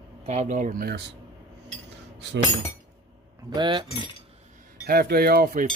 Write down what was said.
$5 mess. So that and half day off. We've